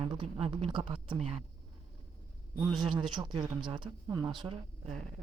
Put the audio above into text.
Bugün kapattım yani. Bunun üzerine de çok yürüdüm zaten. Ondan sonra.